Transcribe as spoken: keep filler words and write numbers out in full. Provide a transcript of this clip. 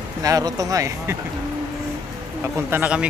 Naruto nga eh. Papunta na kami.